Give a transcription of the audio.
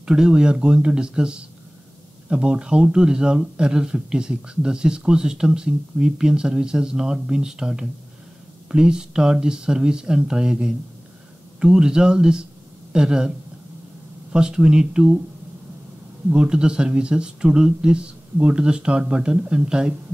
Today we are going to discuss about how to resolve error 56. The Cisco System Syncvpn service has not been started. Please start this service and try again. To resolve this error, first we need to go to the services. To do this, go to the start button and type